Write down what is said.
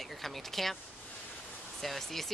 You're coming to camp. So see you soon.